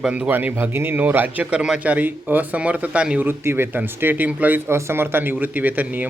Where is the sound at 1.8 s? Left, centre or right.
Right.